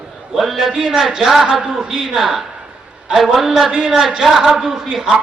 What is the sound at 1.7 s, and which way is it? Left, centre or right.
A man's voice, centre.